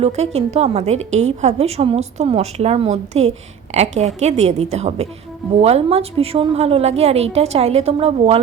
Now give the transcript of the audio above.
কিন্তু আমাদের এইভাবে সমস্ত মশলার মধ্যে একে একে দিয়ে দিতে হবে। বোয়াল মাছ ভীষণ ভালো লাগে, আর এইটা চাইলে তোমরা বোয়াল